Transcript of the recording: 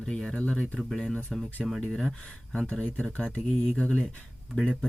ಯಾರೆಲ್ಲ ರೈತರು ಬೆಳೆಯನ್ನು ಸಮೀಕ್ಷೆ ಮಾಡಿದಿರಾ ಅಂತ ರೈತರ ಖಾತೆಗೆ ಈಗಾಗಲೇ ಬೆಳೆ.